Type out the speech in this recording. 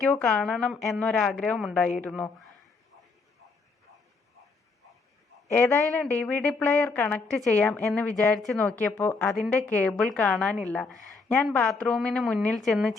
കാണണം എന്നൊരാഗ്രഹമുണ്ടായിരുന്നു. ഏതായാലും DVD player connect ചെയ്യാം എന്ന് വിചാരിച്ച് നോക്കിയപ്പോൾ അതിന്റെ കേബിൾ കാണാനില്ല. ഞാൻ ബാത്റൂമിന് മുന്നിൽ ചെന്ന്.